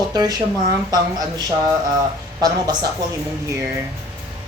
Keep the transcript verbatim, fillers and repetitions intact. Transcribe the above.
Water siya, ma'am, pang ano siya, ah, para mabasa ko ang imong hair.